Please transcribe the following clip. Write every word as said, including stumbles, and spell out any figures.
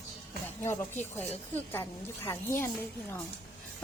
ยอดบักพริกข่อยก็คือกันอยู่ข้างเฮียนเลยพี่น้อง